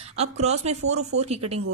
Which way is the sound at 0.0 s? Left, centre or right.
Centre.